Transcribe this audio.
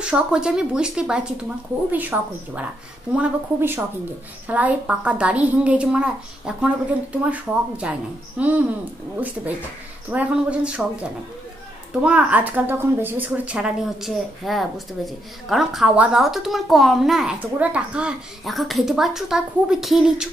শখ হয়েছে, আমি বুঝতে পারছি তোমার খুবই শখ হয়েছে বাড়া, তোমার আবার খুবই শখ হিঙ্গে শালা এই পাকা দাঁড়িয়ে হিঙ্গেছে মারা, এখনো পর্যন্ত তোমার শখ যায় নাই। হুম হুম বুঝতে পেরেছি, তোমার এখনো পর্যন্ত শখ যায় নাই। তোমার আজকাল তখন বেশি বেশি করে ছেড়ানি হচ্ছে, হ্যাঁ বুঝতে পেরেছি, কারণ খাওয়া দাওয়া তো তোমার কম না, এতগুলো টাকা একা খেতে পারছো, তার খুবই খেয়ে নিচ্ছ।